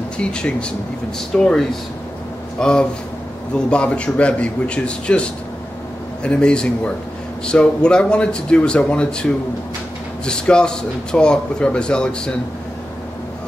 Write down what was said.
Teachings and even stories of the Lubavitcher Rebbe, which is just an amazing work. So what I wanted to do is I wanted to discuss and talk with Rabbi Zelikson.